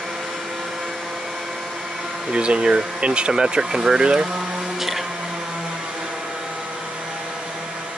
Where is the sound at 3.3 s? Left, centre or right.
Right.